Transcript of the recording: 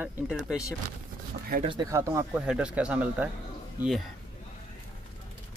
Interior पेशिप। अब headers दिखाता हूँ आपको, हेडर्स कैसा मिलता है। ये है।